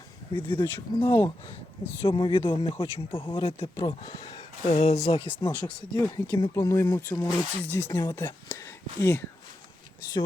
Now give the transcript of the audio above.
Відвідувачі каналу. В цьому відео ми хочемо поговорити про захист наших садів, які ми плануємо в цьому році здійснювати. І